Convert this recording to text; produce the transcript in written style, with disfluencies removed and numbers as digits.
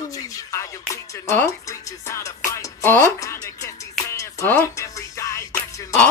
I am teaching all these leeches how to fight.